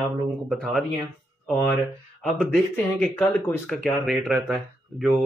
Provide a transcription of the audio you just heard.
आप लोगों को बता दिए हैं। और अब देखते हैं कि कल को इसका क्या रेट रहता है। जो।